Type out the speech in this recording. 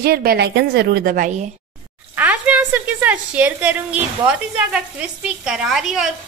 और bell icon ज़रूर दबाइए। आज मैं आप सबके साथ शेयर करूंगी बहुत ही ज़्यादा क्रिस्पी, करारी और